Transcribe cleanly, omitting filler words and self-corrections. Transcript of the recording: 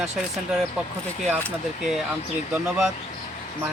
Nursery সেন্টারের পক্ষ থেকে আপনাদেরকে আন্তরিক ধন্যবাদ।